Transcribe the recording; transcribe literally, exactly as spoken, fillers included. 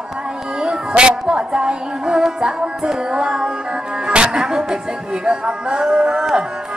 ไป ขอป่อใจหูจำจือไว้ การน้ำลูกเป็นเศรษฐีนะครับเนอะ